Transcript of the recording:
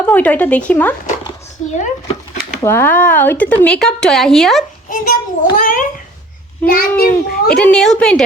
বাবা, ওই টয়টা দেখি মা। Here. Wow, ওইটা তো makeup toy আহিয়াত। And then more. Daddy, more. এটা নেল পেন্ট।